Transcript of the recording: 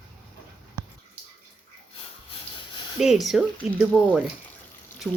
Dates ഇതുപോലെ.